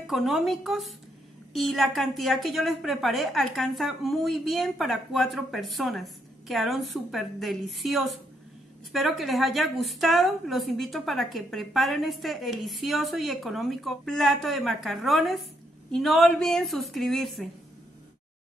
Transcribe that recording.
Económicos y la cantidad que yo les preparé alcanza muy bien para 4 personas. Quedaron súper deliciosos. Espero que les haya gustado. Los invito para que preparen este delicioso y económico plato de macarrones y no olviden suscribirse.